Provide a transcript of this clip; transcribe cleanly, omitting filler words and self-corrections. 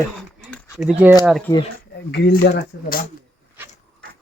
এদিকে আর কি গ্রিল দেওয়া রাখছে তারা।